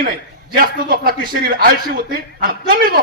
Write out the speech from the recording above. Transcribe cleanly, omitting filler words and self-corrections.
नाही. जास्त झोपला की शरीर आळशी होते आणि कमी झोपला.